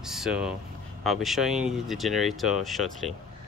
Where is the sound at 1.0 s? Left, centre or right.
Centre.